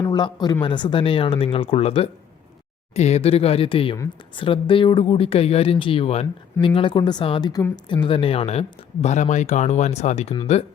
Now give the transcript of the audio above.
ഒരു മനസ്സ് തന്നെയാണ് നിങ്ങൾക്കുള്ളത്. ഏതൊരു കാര്യത്തെയും ശ്രദ്ധയോടുകൂടി കൈകാര്യം ചെയ്യുവാൻ നിങ്ങളെക്കൊണ്ട് സാധിക്കും എന്ന് തന്നെയാണ് ഫലമായി കാണുവാൻ സാധിക്കുന്നത്.